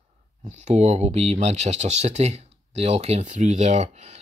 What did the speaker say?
And 4 will be Manchester City. They all came through their